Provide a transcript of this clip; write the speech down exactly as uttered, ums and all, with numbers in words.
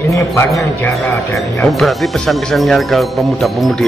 Ini banyak yang ziarah dari Oh, berarti pesan-kesannya ke pemuda-pemudi.